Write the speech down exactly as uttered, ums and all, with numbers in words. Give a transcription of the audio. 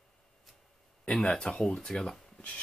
in there to hold it together, which is